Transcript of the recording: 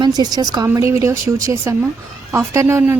Sisters comedy video shoot చేసాము. Afternoon.